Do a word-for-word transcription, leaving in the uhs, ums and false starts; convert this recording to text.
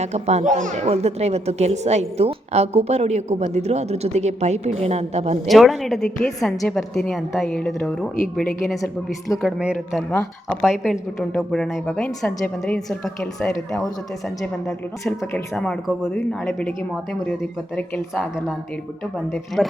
ಯಾಕಪ್ಪ ಅಂತಂದರೆ ಹೊಲ್ದತ್ರ ಇವತ್ತು ಕೆಲಸ ಇತ್ತು. ಆ ಕೂಪರ್ ಹೊಡಿಯೋಕ್ಕೂ ಬಂದಿದ್ರು, ಅದ್ರ ಜೊತೆಗೆ ಪೈಪ್ ಹಿಡಿಯೋಣ ಅಂತ ಬಂದೆ. ಜೋಳ ನೆಡೋದಕ್ಕೆ ಸಂಜೆ ಬರ್ತೀನಿ ಅಂತ ಹೇಳಿದ್ರು ಅವರು. ಈಗ ಬೆಳಿಗ್ಗೆನೆ ಸ್ವಲ್ಪ ಬಿಸಿಲು ಕಡಿಮೆ ಇರುತ್ತಲ್ವಾ, ಆ ಪೈಪ್ ಎಳ್ದ್ಬಿಟ್ಟು ಹೊಂಟೋಗ್ಬಿಡೋಣ ಇವಾಗ. ಇನ್ನು ಸಂಜೆ ಬಂದರೆ ಇನ್ನು ಸ್ವಲ್ಪ ಕೆಲಸ ಇರುತ್ತೆ, ಅವ್ರ ಜೊತೆ ಸಂಜೆ ಬಂದಾಗ್ಲೂ ಸ್ವಲ್ಪ ಕೆಲಸ ಮಾಡ್ಕೋಬೋದು. ಇನ್ನು ನಾಳೆ ಬೆಳಿಗ್ಗೆ ಮಾತೆ ಮುರಿಯೋದಕ್ಕೆ ಬರ್ತಾರೆ, ಕೆಲಸ ಆಗಲ್ಲ ಅಂತ ಹೇಳ್ಬಿಟ್ಟು ಬಂದೆ.